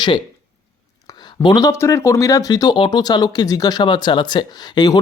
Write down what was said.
বন দপ্তরের কর্মীরা ধৃত অটো চালককে জিজ্ঞাসাবাদ চালাচ্ছে। এই।